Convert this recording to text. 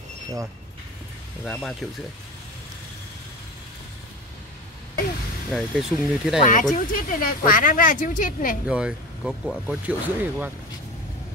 Rồi. Giá 3,5 triệu. Này, cây sung như thế này. Quả chiếu chít này, quả đang ra chiếu chít này. Rồi, có 1,5 triệu rồi các bác.